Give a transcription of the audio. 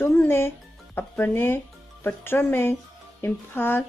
तुमने अपने पत्र में इम्फाल।